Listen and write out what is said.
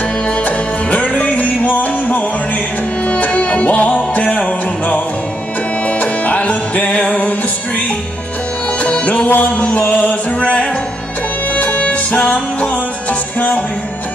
Early one morning, I walked out alone. I looked down the street, no one was around. The sun was just coming.